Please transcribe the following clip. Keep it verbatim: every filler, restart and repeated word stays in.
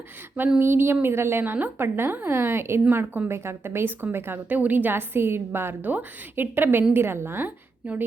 ಒಂದು ಮೀಡಿಯಮ್ ಇದರಲ್ಲೇ ನಾನು ಪಡ್ಡನ್ನ ಇದು ಮಾಡ್ಕೊಬೇಕಾಗುತ್ತೆ, ಬೇಯಿಸ್ಕೊಬೇಕಾಗುತ್ತೆ. ಉರಿ ಜಾಸ್ತಿ ಇಡಬಾರ್ದು, ಇಟ್ಟರೆ ಬೆಂದಿರಲ್ಲ ನೋಡಿ.